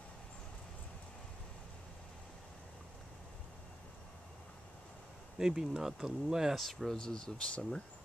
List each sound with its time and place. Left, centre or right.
5.4 s speech: centre
6.5 s speech: centre
7.0 s speech: centre